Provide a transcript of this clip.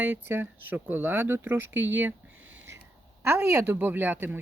Шоколаду трошки є. Але я додаватиму.